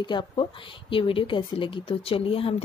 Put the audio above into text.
कि आपको ये वीडियो कैसी लगी। तो चलिए हम।